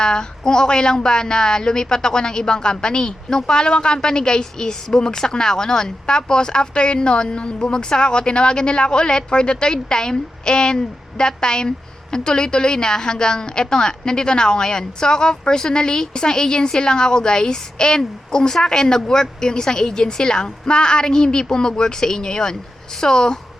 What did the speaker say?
Kung okay lang ba na lumipat ako ng ibang company. Nung pangalawang company, guys, is bumagsak na ako nun. Tapos after nun, nung bumagsak ako, tinawagan nila ako ulit for the third time, and that time, nagtuloy-tuloy na hanggang eto nga, nandito na ako ngayon. So ako personally, isang agency lang ako, guys. And kung sa akin nag-work yung isang agency lang, maaaring hindi po mag-work sa inyo yon. So,